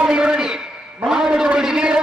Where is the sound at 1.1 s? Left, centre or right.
Centre.